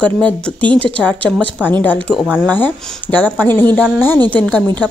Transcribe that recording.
Cooker में 3 से 4 चम्मच पानी डाल के उबालना है। ज़्यादा पानी नहीं डालना है, नहीं तो इनका मीठा।